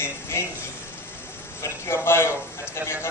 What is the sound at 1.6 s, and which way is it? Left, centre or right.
Speech, left.